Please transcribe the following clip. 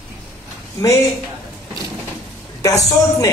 में डसोल्ट ने।